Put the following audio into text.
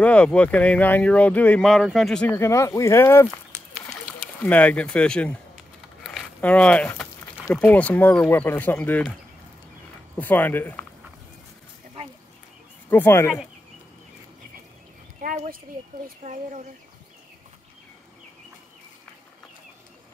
Of what can a 9-year-old do? A modern country singer cannot. We have magnet fishing. All right, go pull in some murder weapon or something, dude. Go find it. Go find it. Go find it. And I wish to be a police when I get older.